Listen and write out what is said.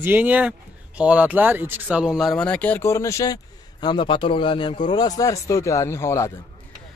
Сиденье holatlar, ichki salonlar mana akalar ko'rinishi hamda потолок larni ham ko'raverasizlar, стойка larning holati.